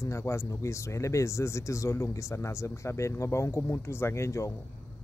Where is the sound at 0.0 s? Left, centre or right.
Left.